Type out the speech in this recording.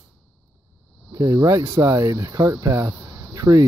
Okay, right side, cart path, tree.